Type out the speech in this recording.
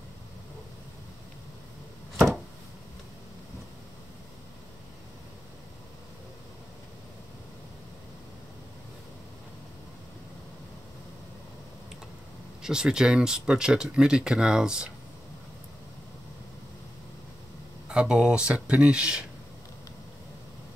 Je suis James, Budget MIDI Canals. À bord cette péniche.